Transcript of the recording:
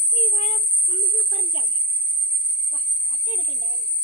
അപ്പോൾ ഈ സാധനം നമുക്ക് പറിക്കാം. വാ, കത്തി എടുക്കണ്ടേ?